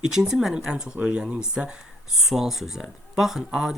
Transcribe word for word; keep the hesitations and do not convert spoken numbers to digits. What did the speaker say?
İkinci mənim ən çox öyrəndiyim hissə sual sözləridir. Baxın, adi.